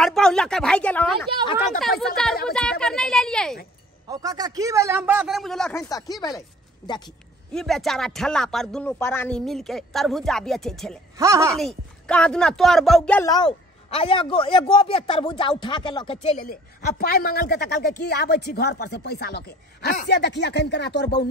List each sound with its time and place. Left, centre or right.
0.0 s speech: centre
4.1 s speech: centre
7.5 s speech: centre
11.1 s speech: centre
11.5 s speech: centre
13.8 s a man's voice: left